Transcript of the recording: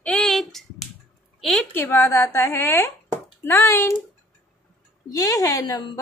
8। 8 के बाद आता है 9। ये है नंबर।